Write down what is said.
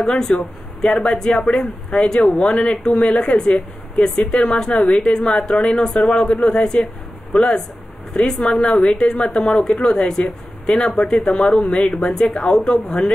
ગણશો ત્યારબાદ જે આપણે અહીં જે 1 અને 2 મેં લખેલ છે કે 70 માર્ક્સના વેટેજમાં આ ત્રણેયનો સરવાળો કેટલો થાય છે, પ્લસ 30 માર્કના વેટેજમાં તમારો કેટલો થાય છે, તેના પરથી તમારું મેરિટ બનશે કે આઉટ ઓફ 100.